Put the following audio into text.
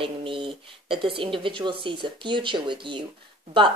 Me that this individual sees a future with you, but